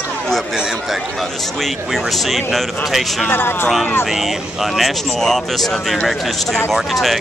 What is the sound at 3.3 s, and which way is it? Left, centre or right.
Speech, left.